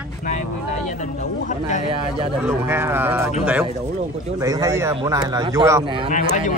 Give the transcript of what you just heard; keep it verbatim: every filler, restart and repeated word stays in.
Nay nay gia đình đủ hết. Bữa nay gia đình luôn ha chú Tiểu. Đầy đủ luôn cô chú. Tiện thấy bữa nay là vui không? Nay quá vui.